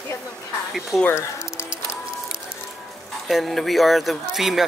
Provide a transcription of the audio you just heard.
We have no cash. We poor. And we are the female.